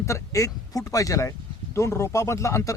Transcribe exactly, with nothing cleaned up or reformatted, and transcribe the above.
अंतर एक फूट पाहिजे आहे. दोन रोपामधलं अंतर.